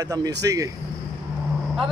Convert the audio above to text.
También sigue.